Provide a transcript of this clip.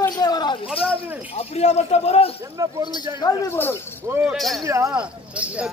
வராது. வராது. அப்படியாப்பட்ட பொருள் என்ன பொருள்? கல்வி பொருள். ஓ, கல்வியா?